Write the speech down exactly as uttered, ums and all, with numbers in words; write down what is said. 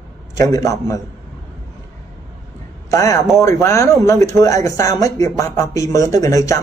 អញ្ចឹងវាដប់ម៉ឺន។ តែអាបរិវារនោះមិនដឹងវាធ្វើឯកសារម៉េច វាបាត់អស់ពីរម៉ឺនទៅ វានៅចាំ។